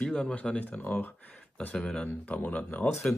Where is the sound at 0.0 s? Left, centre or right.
Centre.